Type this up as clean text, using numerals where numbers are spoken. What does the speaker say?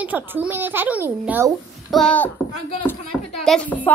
Or 2 minutes, I don't even know. But can I put that that's